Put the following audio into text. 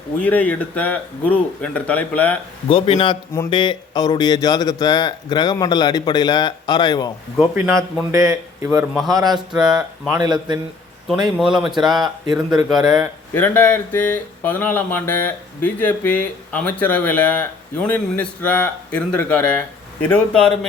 உயிரை எடுத்த குரு என்ற தலைப்பில் கோபிநாத் முண்டே அவருடைய ஜாதகத்தை கிரக மண்டல அடிப்படையில் ஆராய்வோம். கோபிநாத் முண்டே இவர் மகாராஷ்டிரா மாநிலத்தின் துணை முதலமைச்சராக இருந்திருக்காரு. 2014ஆம் ஆண்டு பிஜேபி அமைச்சரவையில் யூனியன் மினிஸ்டராக இருந்திருக்காரு. 26 மே.